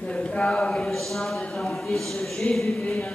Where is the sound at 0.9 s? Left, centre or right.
Centre.